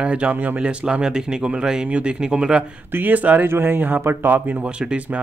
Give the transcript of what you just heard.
है, जामिया मिलिया इस्लामिया देखने को मिल रहा है, एमयू देखने को मिल रहा है। तो ये सारे जो है यहाँ पर टॉप यूनिवर्सिटीज़ में।